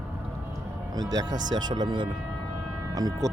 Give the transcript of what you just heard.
আমি দেখাচ্ছি আসলে আমি কোথায়।